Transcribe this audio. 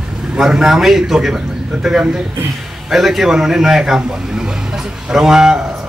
उहाँहरू नामै तोके भने पनि। त्यो कारण चाहिँ अहिले के भन्नु भने नयाँ काम भनिदिनु भयो र उहाँ।